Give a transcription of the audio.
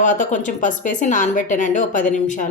తర్వాత కొంచెం పసుపు వేసి నానబెట్టానండి ఓ 10 నిమిషాలు.